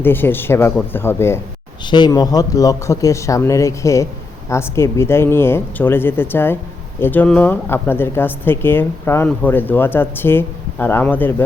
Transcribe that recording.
দেশের সেবা করতে হবে। সেই মহৎ লক্ষ্যকে সামনে রেখে আজকে বিদায় নিয়ে চলে যেতে চাই। এজন্য আপনাদের কাছ থেকে প্রাণ ভরে দোয়া চাচ্ছি। আর আমাদের।